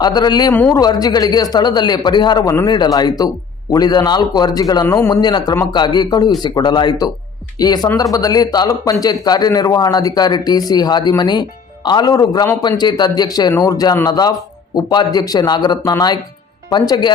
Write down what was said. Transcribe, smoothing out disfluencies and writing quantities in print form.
ಅದರಲ್ಲಿ 3 ಅರ್ಜಿಗಳಿಗೆ ಸ್ಥಳದಲ್ಲೇ ಪರಿಹಾರವನ್ನು ನೀಡಲಾಯಿತು. ಉಳಿದ 4 ಅರ್ಜಿಗಳನ್ನು ಮುಂದಿನ ಕ್ರಮಕ್ಕಾಗಿ ಕಳುಹಿಸಿಕೊಡಲಾಯಿತು. ಈ ಸಂದರ್ಭದಲ್ಲಿ ತಾಲೂಕ್ ಪಂಚಾಯತ್ ಕಾರ್ಯನಿರ್ವಹಣಾಧಿಕಾರಿ TC Hadimani, Aluru ಗ್ರಾಮ ಪಂಚಾಯತ್ ಅಧ್ಯಕ್ಷೆ ನೂರ್ಜಾನ್ ನದಾಫ್, ಉಪಾಧ್ಯಕ್ಷೆ ನಾಗರತ್ನ ನಾಯ್ಕ್, ಪಂಚ.